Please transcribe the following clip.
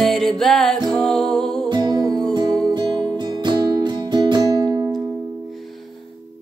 Made it back home.